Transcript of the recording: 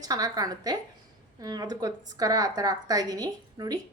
ಚೆನ್ನಾಗಿ ಕಾಣುತ್ತೆ. ಅದಕ್ಕೋಸ್ಕರ ಆ ಥರ ಹಾಕ್ತಾಯಿದ್ದೀನಿ ನೋಡಿ.